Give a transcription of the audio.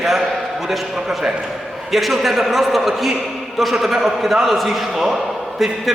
Будеш прокажений. Якщо в тебе просто то, що тебе обкидало, зійшло, ти